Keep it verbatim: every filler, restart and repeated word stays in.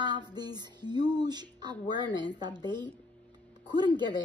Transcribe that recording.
Have this huge awareness that they couldn't get it.